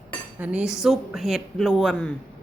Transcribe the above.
อันนี้ซุปเห็ดรวม